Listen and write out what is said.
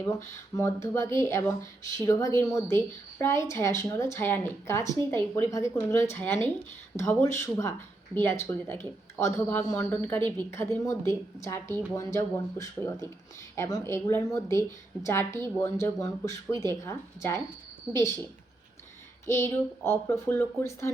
এবং মধ্যভাগে এবং শিরোভাগের মধ্যে প্রায় ছায়াশূন্যতা, ছায়া নেই, গাছ নেই, তাই উপরিভাগে কোনো ধরনের ছায়া নেই, ধবল শোভা বিরাজ করিতে থাকে। অধোভাগ মণ্ডনকারী বৃক্ষাদির মধ্যে জাটি, বনজা, বনপুষ্পই অধিক এবং এগুলার মধ্যে জাটি, বনজা, বনপুষ্পই দেখা যায় বেশি। এইরূপ অপ্রফুল্লকর স্থানে।